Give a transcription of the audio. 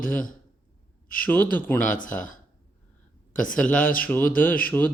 शोध कुणाचा, कसला शोध, शोध.